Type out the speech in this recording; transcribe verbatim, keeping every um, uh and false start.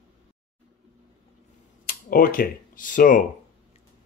Okay, so.